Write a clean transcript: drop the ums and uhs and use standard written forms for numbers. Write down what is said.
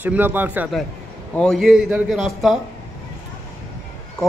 Shimla park से आता है। और ये इधर के रास्ता।